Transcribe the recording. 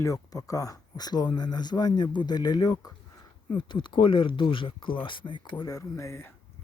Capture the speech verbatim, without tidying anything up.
Ляльок, поки условне названня буде ляльок. Ну, тут колір дуже класний колір у неї.